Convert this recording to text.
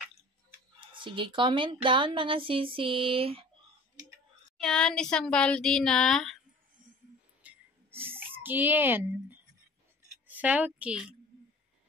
Sige, comment down mga sisi. Yan, isang balde na skin. Silky.